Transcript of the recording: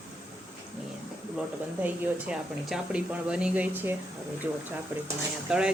અહીંયા લોટ બંધાઈ ગયો છે, આપણી ચાપડી પણ બની ગઈ છે. હવે જો ચાપડી પણ અહીંયા તળાઈ.